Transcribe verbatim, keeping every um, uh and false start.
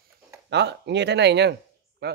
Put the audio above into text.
Đó, như thế này nha. Đó.